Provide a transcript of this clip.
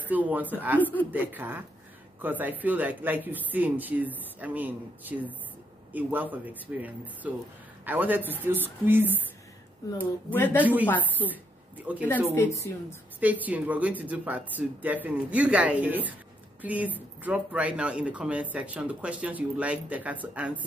Still want to ask Decca, because I feel like you've seen, she's a wealth of experience. So I wanted to still squeeze. No, let's do part two. Okay, so stay tuned. Stay tuned. We're going to do part two, definitely. You guys, please drop right now in the comment section the questions you would like Decca to answer.